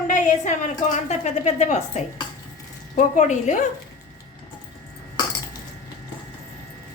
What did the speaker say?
వేసామనుకో అంత పెద్ద పెద్దవి వస్తాయి పకోడీలు.